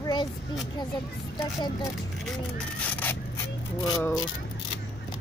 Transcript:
Frisbee because it's stuck in the tree. Whoa.